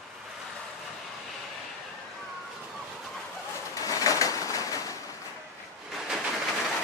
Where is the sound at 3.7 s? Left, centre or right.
Left.